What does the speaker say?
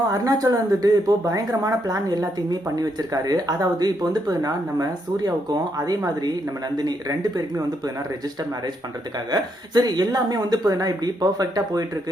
அருணாச்சலம் வந்துட்டு இப்போ பயங்கரமான பிளான் எல்லாத்தையுமே பண்ணி வச்சிருக்காரு. அதாவது இப்போ வந்து பார்த்தீங்கன்னா நம்ம சூர்யாவுக்கும் அதே மாதிரி நம்ம நந்தினி ரெண்டு பேருக்குமே வந்து பார்த்தீங்கன்னா ரெஜிஸ்டர் மேரேஜ் பண்றதுக்காக சரி எல்லாமே வந்து பார்த்தீங்கன்னா இப்படி பர்ஃபெக்டா போயிட்டு இருக்கு.